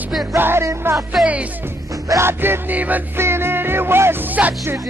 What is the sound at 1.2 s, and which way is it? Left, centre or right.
Speech, centre.